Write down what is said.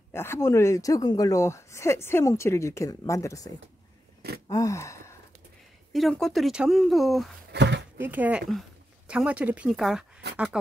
화분을 적은 걸로 세 뭉치를 이렇게 만들었어요. 아, 이런 꽃들이 전부 이렇게 장마철에 피니까 아까.